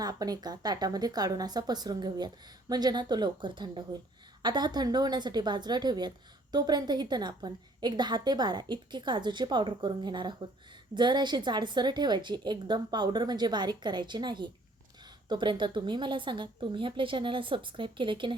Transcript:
आपण एका ताटामध्ये काढून असा पसरून घेऊयात, म्हणजे ना तो लवकर थंड होईल. आता हा थंड होण्यासाठी बाजूला ठेवूयात. तोपर्यंत इथं ना आपण एक 10 ते 12 इतकी काजूची पावडर करून घेणार आहोत. जर अशी जाडसर ठेवायची, एकदम पावडर म्हणजे बारीक करायची नाही. तोपर्यंत तुम्ही मला सांगा, तुम्ही आपल्या चॅनलला सबस्क्राईब केलं की नाही?